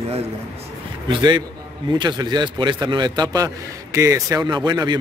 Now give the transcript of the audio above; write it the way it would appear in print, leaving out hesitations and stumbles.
Grandes. Pues Dave, muchas felicidades por esta nueva etapa, que sea una buena bienvenida.